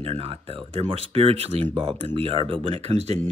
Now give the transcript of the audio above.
They're not, though. They're more spiritually involved than we are, but when it comes to